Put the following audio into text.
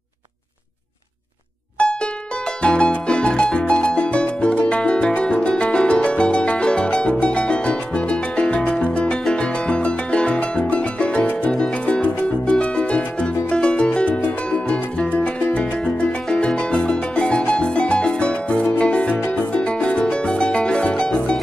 (no speech)